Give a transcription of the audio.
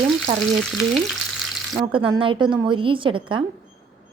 കറിവേപ്പിലയും നമുക്ക് നന്നായിട്ടൊന്ന് മൊരിയിച്ചെടുക്കാം.